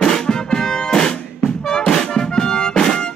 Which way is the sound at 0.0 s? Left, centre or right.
Centre.